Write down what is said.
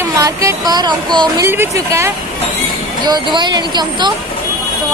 Market पर हमको मिल भी चुका है जो दवाई लेने की हम तो।